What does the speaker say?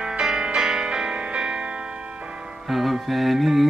Of any.